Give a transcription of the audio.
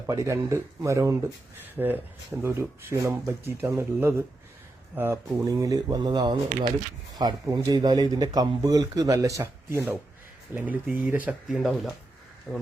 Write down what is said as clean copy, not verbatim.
പടി 2 മരമുണ്ട്. പക്ഷേ എന്തോ ഒരു ക്ഷീണം പറ്റിയിട്ടാണുള്ളത്. പ്രൂണിങ്ങിൽ വന്നതാണ്. എന്നാലും ഹാർഡ് പ്രൂൺ ചെയ്താലേ ഇതിന്റെ കമ്പുകൾക്ക് നല്ല ശക്തി ഉണ്ടാവും, അല്ലെങ്കിൽ തീരെ ശക്തി ഉണ്ടാവില്ല. അതുകൊണ്ട്.